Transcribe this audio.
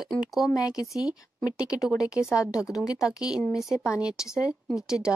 इनको मैं किसी मिट्टी के टुकड़े के साथ ढक दूंगी ताकि इनमें से पानी अच्छे से नीचे जा।